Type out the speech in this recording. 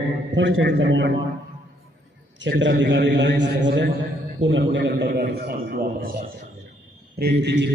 First in command क्षेत्राधिकारी lines महोदय पुनः अपने गंतव्य स्थान वापस जाते हैं। परेड की।